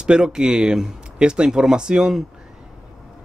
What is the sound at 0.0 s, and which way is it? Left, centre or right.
Speech, centre.